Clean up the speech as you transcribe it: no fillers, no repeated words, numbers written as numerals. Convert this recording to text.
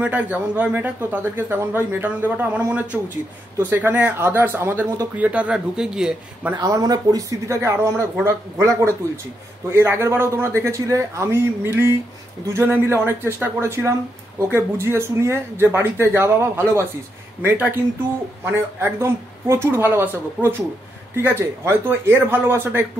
মেটাক, যেমনভাবে মেটাক, তো তাদেরকে তেমনভাবে মেটানো দেওয়াটা আমার মনে হচ্ছে উচিত। তো সেখানে আদার্স আমাদের মতো ক্রিয়েটাররা ঢুকে গিয়ে মানে আমার মনে হয় পরিস্থিতিটাকে আরও আমরা ঘোলা করে তুলছি। তো এর আগের বারেও তোমরা দেখেছিলে, আমি মিলি দুজনে মিলে অনেক চেষ্টা করেছিলাম ওকে বুঝিয়ে শুনিয়ে যে বাড়িতে যা বাবা, ভালোবাসিস। মেয়েটা কিন্তু মানে একদম প্রচুর ভালোবাসে ওকে, প্রচুর, ঠিক আছে। হয়তো এর ভালোবাসাটা একটু।